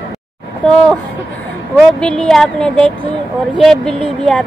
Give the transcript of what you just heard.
तो वो बिल्ली आपने देखी और ये बिल्ली भी आप।